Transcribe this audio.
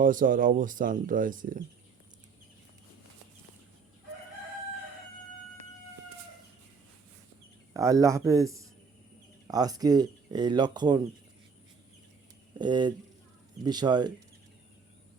সহচর অবস্থান রয়েছে। আল্লাহ হাফেজ। আজকে এই লক্ষণ এর বিষয়।